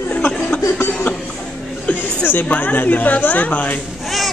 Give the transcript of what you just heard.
Say bye, Dada. Say bye.